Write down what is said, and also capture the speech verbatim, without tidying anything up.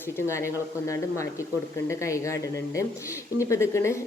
ഷീറ്റും കാര്യങ്ങളൊക്കെ ഒന്നാണ്ട് മാറ്റി കൊടുക്കുന്നുണ്ട്, കൈകാടുന്നുണ്ട്. ഇനിയിപ്പോൾ ഇതൊക്കെ.